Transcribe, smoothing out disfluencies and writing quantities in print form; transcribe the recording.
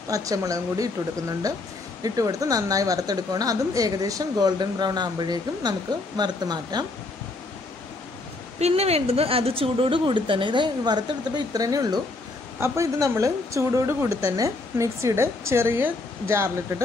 പച്ചമുളകും കൂടി ഇട്ട് കൊടുക്കുന്നുണ്ട്. ഇട്ട് കൊടുത്ത് നന്നായി വറുത്തെടുക്കുകയാണ്. അതും ഏകദേശം ഗോൾഡൻ ബ്രൗൺ ആകുമ്പോഴേക്കും നമുക്ക് വറുത്ത് മാറ്റാം. പിന്നെ വേണ്ടത് അത് ചൂടോട് കൂടി തന്നെ, ഇത് വറുത്തെടുത്തപ്പോൾ ഇത്രയേ ഉള്ളൂ. അപ്പോൾ ഇത് നമ്മൾ ചൂടോട് കൂടി തന്നെ മിക്സിയുടെ ചെറിയ ജാറിലിട്ടിട്ട്